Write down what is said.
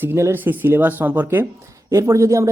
সিগন্যালের সেই সিলেবাস সম্পর্কে। এরপর যদি আমরা